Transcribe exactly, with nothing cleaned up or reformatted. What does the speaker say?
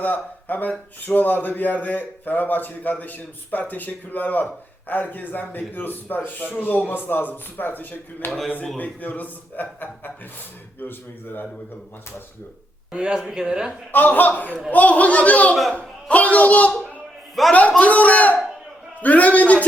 Hemen şuralarda bir yerde Fenerbahçeli kardeşlerim süper teşekkürler var. Herkesten bekliyoruz süper. Şurada olması lazım. Süper teşekkürlerimizi bekliyoruz. Görüşmek üzere, hadi bakalım maç başlıyor. Bunu yaz bir kenara. Aha! Aha gidiyor! Hadi oğlum! Ver Ver oraya! Veremedik.